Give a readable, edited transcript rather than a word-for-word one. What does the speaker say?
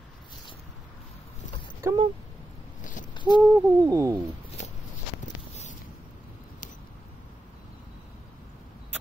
Come on. Woohoo!